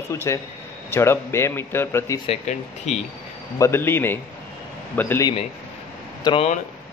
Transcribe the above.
શું છે? ઝડપ 2 મીટર પ્રતિ સેકન્ડથી બદલીને 3.